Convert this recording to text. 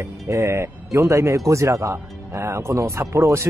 4代目ゴジラが、この札幌を襲